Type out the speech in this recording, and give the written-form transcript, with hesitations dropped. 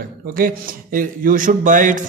Okay, you should buy it.